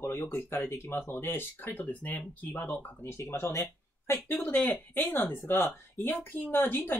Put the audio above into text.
ころよく聞かれてきますので、しっかりとですね、キーワードを確認していきましょうね。はい。ということで、A なんですが、医薬品が人体